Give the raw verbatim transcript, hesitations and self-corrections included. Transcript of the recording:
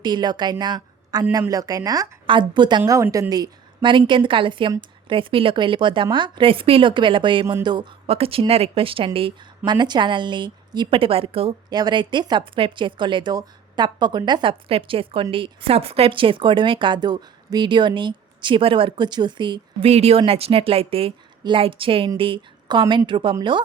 రోటీలోకైనా అన్నంలోకైనా అద్భుతంగా ఉంటుంది. మరి ఇంకెందుకు ఆలస్యం, రెసిపీలోకి వెళ్ళిపోదామా? రెసిపీలోకి వెళ్ళబోయే ముందు ఒక చిన్న రిక్వెస్ట్ అండి. మన ఛానల్ని ఇప్పటి వరకు ఎవరైతే సబ్స్క్రైబ్ చేసుకోలేదో తప్పకుండా సబ్స్క్రైబ్ చేసుకోండి. సబ్స్క్రైబ్ చేసుకోవడమే కాదు, వీడియోని చివరి వరకు చూసి వీడియో నచ్చినట్లయితే లైక్ చేయండి, కామెంట్ రూపంలో.